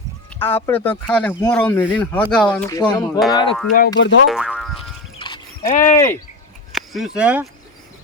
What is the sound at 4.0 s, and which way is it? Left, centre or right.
Speech, left.